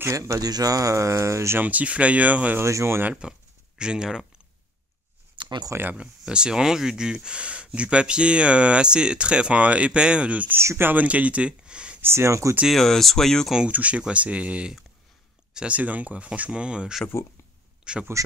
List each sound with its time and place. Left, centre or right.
0.0 s speech: right
0.4 s speech: right
1.6 s speech: right
2.6 s speech: right
3.2 s speech: centre
5.4 s a sound: right
5.9 s speech: centre
10.5 s speech: right
10.9 s speech: right
12.0 s speech: right
12.6 s speech: centre
13.7 s a man's voice: right